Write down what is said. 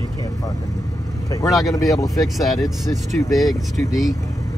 You can't fucking. We're not going to be able to fix that. It's too big. It's too deep.